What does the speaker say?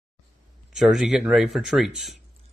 Jersey getting ready for treats.